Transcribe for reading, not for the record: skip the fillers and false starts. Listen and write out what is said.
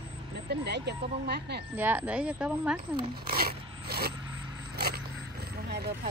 Mẹ tính để cho có bóng mát nè. Dạ, để cho có bóng mát nè. Hai ba.